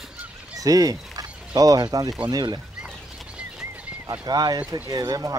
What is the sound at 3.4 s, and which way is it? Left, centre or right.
Bird flight, centre.